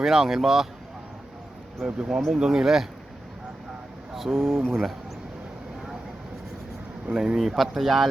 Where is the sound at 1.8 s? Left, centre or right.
Centre.